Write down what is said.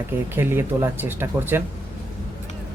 খেলিয়ে তোলার চেষ্টা করছেন।